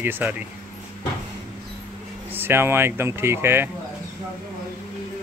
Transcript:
की सारी। श्यामा एकदम ठीक है।